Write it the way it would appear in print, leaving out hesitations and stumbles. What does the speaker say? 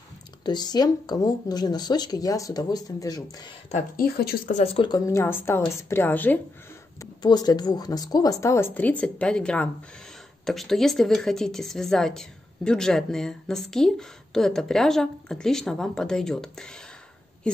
То есть всем, кому нужны носочки, я с удовольствием вяжу. Так, и хочу сказать, сколько у меня осталось пряжи. После двух носков осталось 35 грамм. Так что, если вы хотите связать бюджетные носки, то эта пряжа отлично вам подойдет.